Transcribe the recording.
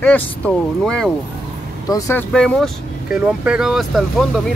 Esto nuevo. Entonces vemos que lo han pegado hasta el fondo. Mira.